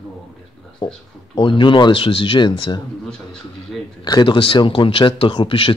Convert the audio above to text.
Ognuno ha le sue esigenze. Credo che sia un concetto che colpisce.